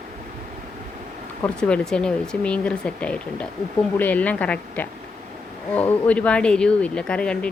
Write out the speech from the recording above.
കുറച്ച് വെളിച്ചെണ്ണ ഒഴിച്ച് മീൻകറി സെറ്റായിട്ടുണ്ട്. ഉപ്പും പുളിയും എല്ലാം കറക്റ്റാണ്. ഒരുപാട് എരിവുമില്ല. കറി കണ്ടിട്ട്.